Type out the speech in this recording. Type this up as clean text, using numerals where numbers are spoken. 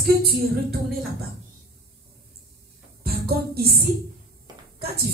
Que tu es retourné là-bas. Par contre, ici, quand tu